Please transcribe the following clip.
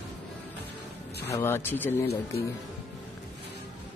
हवा अच्छी चलने लग गई है।